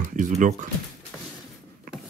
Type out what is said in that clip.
Извлек.